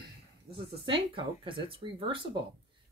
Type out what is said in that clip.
This is the same coat because it's reversible.